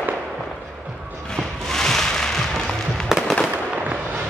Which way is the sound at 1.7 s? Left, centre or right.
Centre.